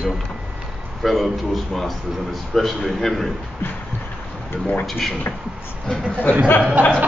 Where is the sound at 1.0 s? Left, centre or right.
Centre.